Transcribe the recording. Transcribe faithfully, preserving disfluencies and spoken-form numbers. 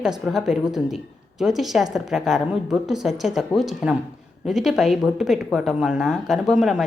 స్పృహ పెరుగుతుంది. జ్యోతిష్ శాస్త్ర ప్రకారము బొట్టు స్వచ్ఛతకు చిహ్నం. నుదిటిపై బొట్టు పెట్టుకోవటం వలన కనుబొమ్మల.